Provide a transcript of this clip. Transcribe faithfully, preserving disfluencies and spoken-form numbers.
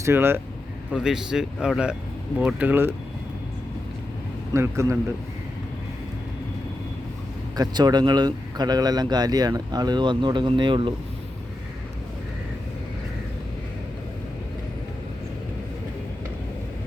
ടൂറിസ്റ്റുകളെ പ്രതീക്ഷിച്ച് അവിടെ ബോട്ടുകൾ നിൽക്കുന്നുണ്ട്. കച്ചവടങ്ങൾ, കടകളെല്ലാം കാലിയാണ്. ആളുകൾ വന്നു തുടങ്ങുന്നേ ഉള്ളൂ.